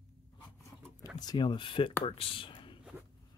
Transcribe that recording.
Let's see how the fit works.